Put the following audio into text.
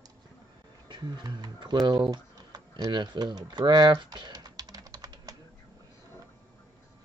2012 NFL Draft.